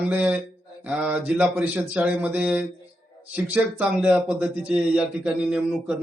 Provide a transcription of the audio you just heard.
चांगले जिल्हा परिषद शाळेमध्ये शिक्षक चांगल्या पद्धतीचे या ठिकाणी नेमणूक करणे.